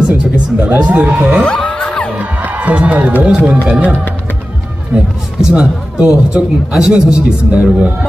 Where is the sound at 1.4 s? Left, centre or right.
Left.